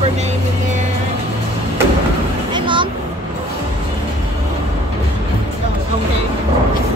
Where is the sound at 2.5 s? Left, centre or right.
Centre.